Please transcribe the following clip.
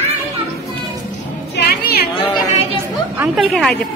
అంకుల్కి హాయ్ చెప్పు.